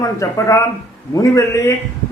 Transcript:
చెప్పగా ముని వెళ్ళి.